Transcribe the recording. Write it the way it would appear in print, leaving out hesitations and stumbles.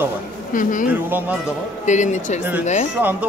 Da var. Deri olanlar da var. Derinin içerisinde. Evet, şu anda.